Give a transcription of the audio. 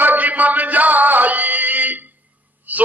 मन जाई।